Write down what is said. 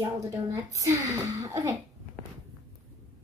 All the donuts. Okay.